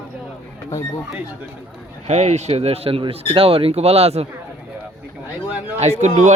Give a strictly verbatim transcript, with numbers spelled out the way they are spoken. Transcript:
হেই সুদর্শন পুরুষ, কিতা খবর রিঙ্কু, ভালো আছো? আজকে ডুয়া।